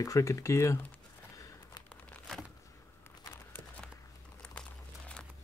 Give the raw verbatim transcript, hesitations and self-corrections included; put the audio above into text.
Cricket gear.